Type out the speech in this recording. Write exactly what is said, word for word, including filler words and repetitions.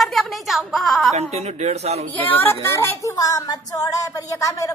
अब नहीं जाऊंगा। कंटिन्यू डेढ़ साल उस जगह पे ये औरत कह रही थी वहाँ मत छोड़े, पर ये कहा मेरे।